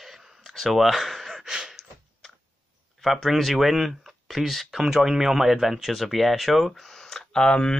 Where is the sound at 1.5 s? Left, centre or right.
Centre.